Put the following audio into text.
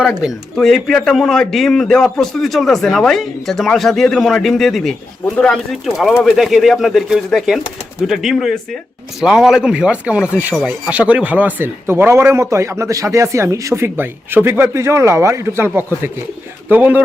রাখবেন। তো এই পেয়ারটা মনে হয় ডিম দেওয়ার প্রস্তুতি চলতেছে না ভাই? আচ্ছা, মালসা দিয়ে দিলে মনে হয় ডিম দিয়ে দিবে। বন্ধুরা, আমি যদি একটু ভালোভাবে দেখিয়ে দিই আপনাদেরকে, ওই যে দেখেন দুটো ডিম রয়েছে। আসসালামু আলাইকুম ভিউয়ার্স, কেমন আছেন সবাই? আশা করি ভালো আছেন। তো বরাবরের মতোই আপনাদের সাথে আছি আমি শফিক ভাই, শফিক ভাই পিজন লাভার ইউটিউব চ্যানেল পক্ষ থেকে। তো বন্ধুরা,